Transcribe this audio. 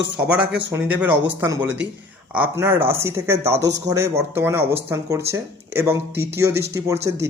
সবার আগে শনিদেবের অবস্থান বলে দিই। আপনার রাশি থেকে দ্বাদশ ঘরে বর্তমানে অবস্থান করছে এবং তৃতীয় দৃষ্টি পড়ছে।